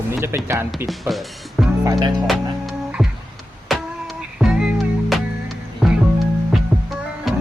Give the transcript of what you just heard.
นี้จะเป็นการปิดเปิดไฟใต้ท้องนะ